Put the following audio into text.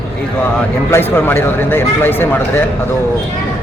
ಈಗ ಎಂಪ್ಲಾಯೀಸ್ಗಳು ಮಾಡಿರೋದ್ರಿಂದ ಎಂಪ್ಲಾಯೀಸೇ ಮಾಡಿದ್ರೆ ಅದು.